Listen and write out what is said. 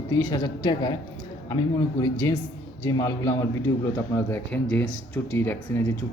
30,000 টাকায় আমি মনে করি জেন্টস যে মালগুলো আমার ভিডিওগুলোতে আপনারা দেখেন, জেন্টস চটি, র্যাক্সিনের যে চটি।